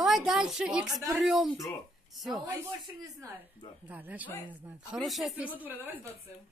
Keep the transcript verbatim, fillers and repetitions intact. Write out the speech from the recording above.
Давай дальше экспромт. Все. Все. Он больше не знает. Да. Да, дальше он не знает. Хорошая песня. Серватура, давай сбацаем.